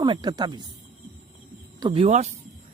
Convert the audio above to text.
একটা তাবিজ। তো ভিউয়ার্স,